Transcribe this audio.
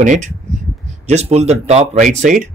It. Just pull the top right side.